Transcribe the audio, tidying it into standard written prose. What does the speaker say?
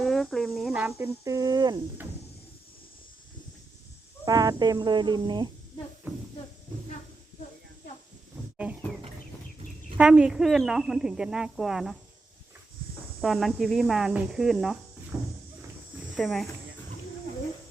กริมนี้น้ำตื้นๆ ปลาเต็มเลยริมนี้ ถ้ามีคลื่นเนาะมันถึงจะน่ากลัวเนาะ ตอนนั้นกีวีมามีคลื่นเนาะ ใช่ไหม